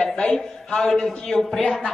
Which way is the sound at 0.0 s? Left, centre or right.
Left.